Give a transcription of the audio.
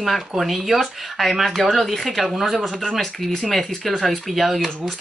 Con ellos. Además, ya os lo dije que algunos de vosotros me escribís y me decís que los habéis pillado y os gusta.